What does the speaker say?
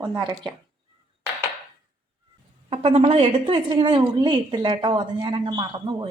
ഒന്നരയ്ക്കാം. അപ്പം നമ്മൾ എടുത്തു വെച്ചിരിക്കുന്ന ഉള്ളി ഇട്ടില്ല കേട്ടോ, അത് ഞാനങ്ങ് മറന്നുപോയി.